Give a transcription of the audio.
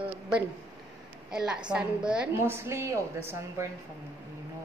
Burn. Elak sunburn. Mostly of the sunburn from.